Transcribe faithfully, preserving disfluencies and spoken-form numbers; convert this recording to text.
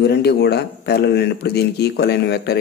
ఇవి రెండు కూడా ప్యారలల్ అయినప్పుడు దీనికి ఈక్వల్ అయిన వెక్టర్.